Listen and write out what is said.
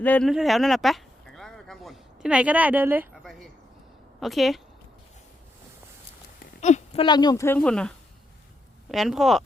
เดินแถวๆนั่นแหละไป ข้างล่างหรือข้างบน ที่ไหนก็ได้เดินเลย เอาไปที่ โอเคฝรั่งโยงเทิงพุ่นน่ะแหวนพ่อ